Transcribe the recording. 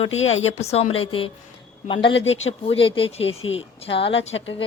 అయ్యప్ప స్వాములు అయితే మండల దీక్ష పూజ అయితే చేసి చాలా చక్కగా.